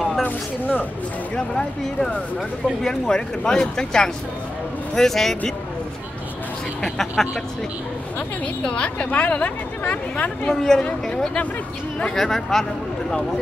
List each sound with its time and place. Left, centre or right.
0.2 s speech: left
1.3 s speech: centre
6.8 s speech: centre
8.6 s a woman's voice: left
10.5 s speech: centre